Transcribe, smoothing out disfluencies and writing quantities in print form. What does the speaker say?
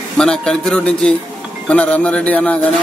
మన కణితి రోడ్ నుంచి మన రమణారెడ్డి అన్న కానీ.